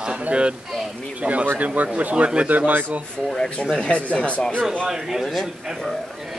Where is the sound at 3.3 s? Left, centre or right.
Left.